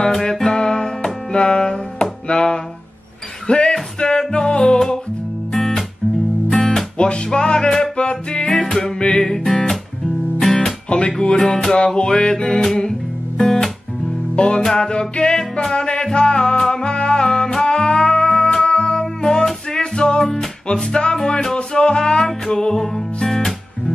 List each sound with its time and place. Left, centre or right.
0.0 s music: centre
6.5 s music: centre
7.0 s music: left
10.9 s music: left
11.1 s music: centre
14.3 s music: left
14.6 s music: centre
14.9 s music: left; by 23.5 s centre